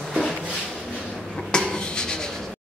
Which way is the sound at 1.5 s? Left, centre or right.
Centre.